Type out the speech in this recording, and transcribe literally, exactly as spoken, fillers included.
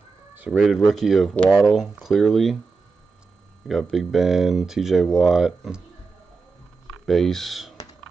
So rated rookie of Waddle, clearly. We got Big Ben, T J Watt, base.